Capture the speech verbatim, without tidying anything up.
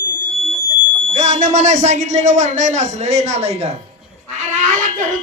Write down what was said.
गाणं म्हणाय सांगितले का वरडायला असलं रे नालाय का? अरे आला.